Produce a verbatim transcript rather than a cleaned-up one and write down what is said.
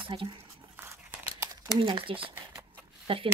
Посадим. У меня здесь торфяной.